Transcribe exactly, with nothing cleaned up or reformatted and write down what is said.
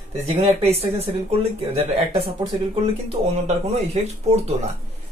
যে কোনো একটা স্ট্রাকচার সেটেল করলে, যেটা একটা সাপোর্ট সেটেল করলে কিন্তু অন্যটার কোনো ইফেক্ট পড়তো না।